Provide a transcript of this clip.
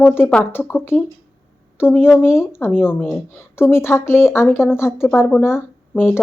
মধ্যে পার্থক্য কী? তুমিও মেয়ে, আমিও মেয়ে। তুমি থাকলে আমি কেন থাকতে পারবো না? মেয়েটা।